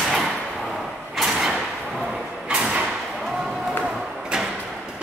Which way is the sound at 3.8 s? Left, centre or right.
Centre.